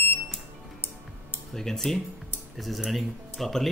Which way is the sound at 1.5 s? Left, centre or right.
Centre.